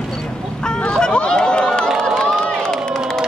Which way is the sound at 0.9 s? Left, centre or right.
Left.